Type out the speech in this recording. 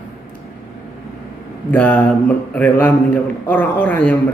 Dan rela meninggalkan orang-orang yang